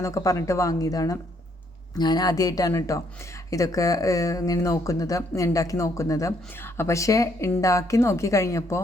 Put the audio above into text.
എന്നൊക്കെ പറഞ്ഞിട്ട് വാങ്ങിയതാണ്. ഞാൻ ആദ്യമായിട്ടാണ് കേട്ടോ ഇതൊക്കെ ഇങ്ങനെ നോക്കുന്നത്, ഉണ്ടാക്കി നോക്കുന്നത്. പക്ഷേ ഉണ്ടാക്കി നോക്കി കഴിഞ്ഞപ്പോൾ.